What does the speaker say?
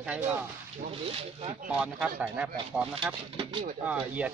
ใช้ก็10 ปอนด์นะครับใส่หน้า8 ปอนด์นะครับ ก็เหยียด